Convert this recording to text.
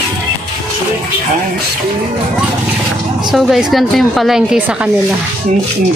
So guys, ganito yung palengke sa kanila.